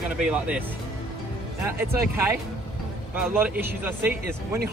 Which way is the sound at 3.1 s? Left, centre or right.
Centre.